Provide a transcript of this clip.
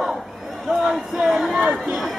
Noi insegnanti!